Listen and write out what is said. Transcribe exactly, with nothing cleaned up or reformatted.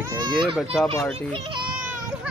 ये बच्चा पार्टी।